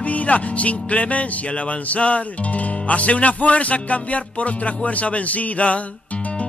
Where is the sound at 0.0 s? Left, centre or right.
Left.